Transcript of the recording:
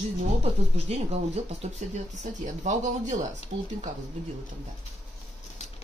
Жизненный опыт возбуждения уголовного дела по 159 статье. Я два уголовных дела с полупинка возбудила тогда.